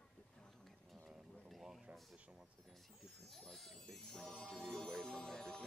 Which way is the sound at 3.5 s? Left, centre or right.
Centre.